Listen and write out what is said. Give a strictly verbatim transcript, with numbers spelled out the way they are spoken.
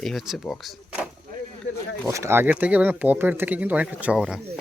এই হচ্ছে বক্স। বক্সটা আগের থেকে মানে পপের থেকে কিন্তু অনেকটা চওড়া।